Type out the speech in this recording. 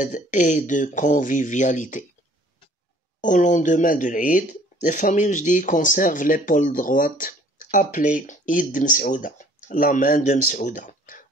Et de convivialité. Au lendemain de l'Eid, les familles Oujdi conservent l'épaule droite appelée Yid Msouda, la main de Msouda.